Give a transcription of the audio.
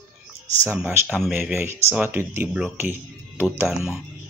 Ça marche à merveille. Ça va te débloquer totalement.